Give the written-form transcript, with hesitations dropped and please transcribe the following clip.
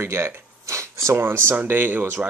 Forget. So on Sunday, it was